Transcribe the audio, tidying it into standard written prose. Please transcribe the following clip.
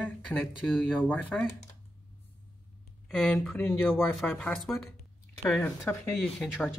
Connect to your Wi-Fi and put in your Wi-Fi password. Okay, at the top here you can charge.